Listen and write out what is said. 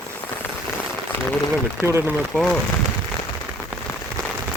செவருலாம் வெட்டி விடணுமே இப்போ.